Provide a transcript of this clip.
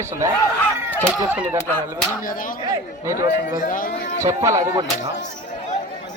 వస్తుందా? చెక్ చేసుకునే దాంట్లో నీట్గా వస్తుంది చెప్పాలి అది కూడా నేను.